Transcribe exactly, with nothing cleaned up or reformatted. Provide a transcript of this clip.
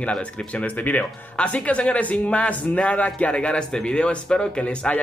En la descripción de este video. Así que, señores, sin más nada que agregar a este video, espero que les haya